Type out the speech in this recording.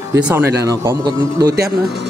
Phía sau này là nó có một con đôi tép nữa.